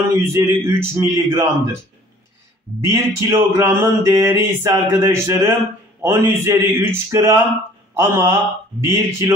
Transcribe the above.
Üzeri 3 miligramdır. 1 kilogramın değeri ise arkadaşlarım 10 üzeri 3 gram ama 1